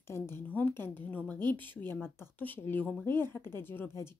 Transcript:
كندهنهم غير بشوية، ما تضغطوش عليهم، غير هكذا ديروا بهذيك.